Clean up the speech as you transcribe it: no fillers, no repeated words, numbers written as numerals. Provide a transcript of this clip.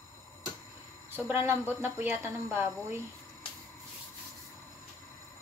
Sobrang lambot na po yata ng baboy.